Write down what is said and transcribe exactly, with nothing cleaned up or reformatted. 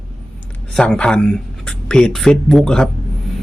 สั่งผ่านเพจ Facebook อะครับ